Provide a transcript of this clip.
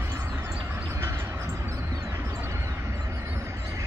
(no speech)